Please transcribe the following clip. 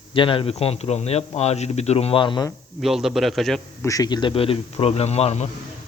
Genel bir kontrolünü yap. Acil bir durum var mı? Yolda bırakacak bu şekilde böyle bir problem var mı?